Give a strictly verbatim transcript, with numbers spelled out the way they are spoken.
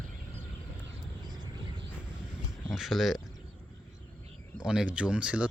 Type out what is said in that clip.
আসলে অনেক জমছিল।